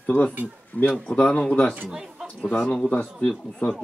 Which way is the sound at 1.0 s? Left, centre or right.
Left.